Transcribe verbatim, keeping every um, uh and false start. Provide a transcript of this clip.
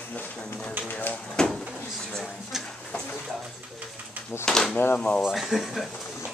Mister Nivea, Mister Minimalist.